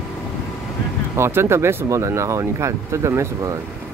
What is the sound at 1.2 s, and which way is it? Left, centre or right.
Speech, right.